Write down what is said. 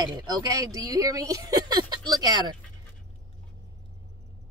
Okay, do you hear me? Look at her.